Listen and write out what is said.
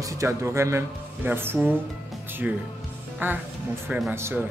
Si tu adorais même les faux dieux. Ah, mon frère, ma soeur.